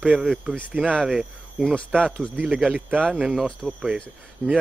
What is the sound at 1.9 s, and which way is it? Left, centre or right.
Speech, right.